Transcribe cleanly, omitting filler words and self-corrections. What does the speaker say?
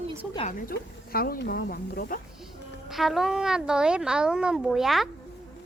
소개 안 해줘? 다롱이 마음 안 물어봐? 다롱아, 너의 마음은 뭐야?